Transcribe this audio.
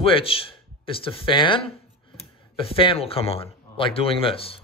Switch is to fan, the fan will come on, like doing this.